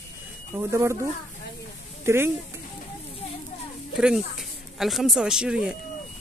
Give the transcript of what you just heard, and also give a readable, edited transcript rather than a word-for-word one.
اهو ده برضو ترنك على 25 ريال.